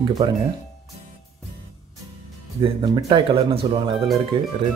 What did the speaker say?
இங்கே பாருங்கள், இது இந்த மிட்டாய் கலர்னு சொல்லுவாங்களே அதில் இருக்குது.